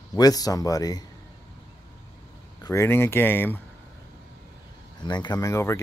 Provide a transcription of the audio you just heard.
With somebody, creating a game, and then coming over.